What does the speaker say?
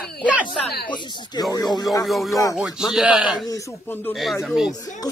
Yo, yo, yo, yo, yo, oh, yeah. Sou pondo.